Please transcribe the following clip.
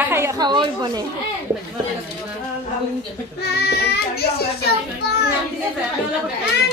খাওয়া অইব নে।